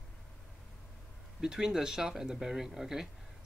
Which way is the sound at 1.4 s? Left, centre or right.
Centre.